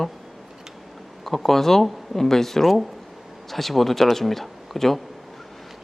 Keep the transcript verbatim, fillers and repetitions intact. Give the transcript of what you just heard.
갖고 와서 on base로 사십오 도 잘라줍니다. 그죠?